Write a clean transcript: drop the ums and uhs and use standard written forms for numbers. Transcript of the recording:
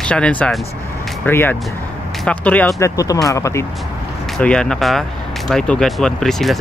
Shan and Sons, Riyadh. Factory outlet po ito mga kapatid. So yan, naka buy 2 get 1 free sila.